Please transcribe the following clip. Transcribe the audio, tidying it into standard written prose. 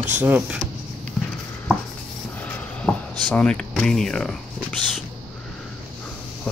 Up. Sonic Mania. Oops.